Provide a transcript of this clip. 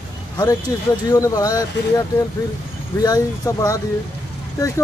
हर एक चीज़ पे जियो ने बढ़ाया, फिर एयरटेल, फिर VI सब बढ़ा दिए। तो इसको।